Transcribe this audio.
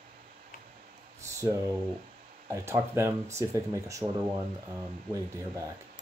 So I talked to them, see if they can make a shorter one, waiting to hear back.